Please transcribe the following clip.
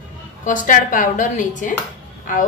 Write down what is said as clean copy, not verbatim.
Custard powder ନେଇଛେଁ, ଆଉ।